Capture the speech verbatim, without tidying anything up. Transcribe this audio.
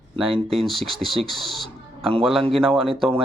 nineteen sixty-six. Ang walang ginawa nito mga